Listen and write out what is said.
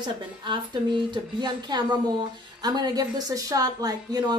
Have been after me to be on camera more. I'm gonna give this a shot. Like, you know,